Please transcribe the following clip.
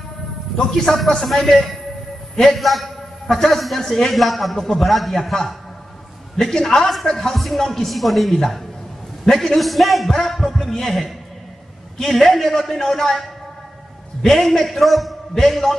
तोकी साहब का समय में 1,50,000 से 1 लाख आप लोग को बढ़ा दिया था, लेकिन आज तक हाउसिंग लोन किसी को नहीं मिला। लेकिन उसमें एक बड़ा प्रॉब्लम यह है कि लैंड अलॉटमेंट होना है, बैंक में through bank loan.